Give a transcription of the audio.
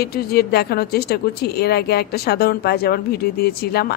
A to Z দেখানোর চেষ্টা করছি। এর আগে একটা সাধারণ পায়জামার ভিডিও দিয়েছিলাম।